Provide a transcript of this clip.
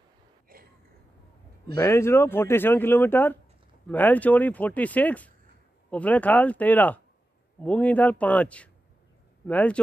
Bhensro 47 kilometre, Mahal Chori 46, Ufraikhal 13, Bungidhar 5, Mahal।